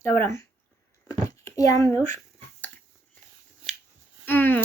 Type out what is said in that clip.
Dobra. Ja mam już.